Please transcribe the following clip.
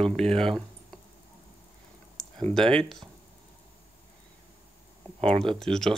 Will be a date, or that is just.